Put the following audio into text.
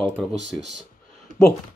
Falo para vocês. Bom,